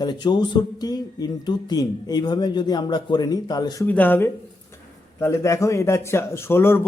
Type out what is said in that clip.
তাহলে 64 ইন্টু 3, এইভাবে যদি আমরা করে নিই তাহলে সুবিধা হবে। তাহলে দেখো এটা 16-র।